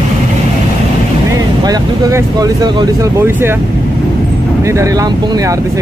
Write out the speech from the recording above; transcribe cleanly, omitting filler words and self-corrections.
Ini banyak juga guys, Colt Diesel boys ya. Ini dari Lampung nih artisnya.